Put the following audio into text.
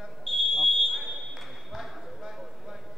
Up.